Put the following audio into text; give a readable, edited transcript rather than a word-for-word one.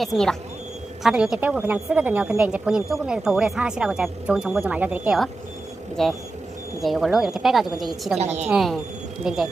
있습니다. 다들 이렇게 빼고 그냥 쓰거든요. 근데 이제 본인 조금이라도 더 오래 사시라고 제가 좋은 정보 좀 알려드릴게요. 이제 이걸로 이렇게 빼가지고 이제 이 지렁이를 지렁이. 예. 근데 이제.